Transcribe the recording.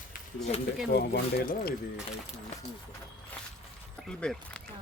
ఇది వన్ డేలో ఇది రైస్. Apple bear.